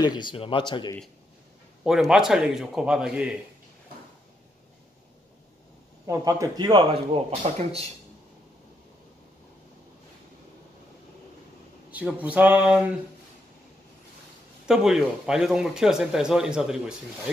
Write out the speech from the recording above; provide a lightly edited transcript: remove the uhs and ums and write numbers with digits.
마찰력이 있습니다. 마찰력이. 오히려 마찰력이 좋고 바닥이. 오늘 밖에 비가 와가지고 바깥 경치. 지금 부산 W 반려동물 케어센터에서 인사드리고 있습니다.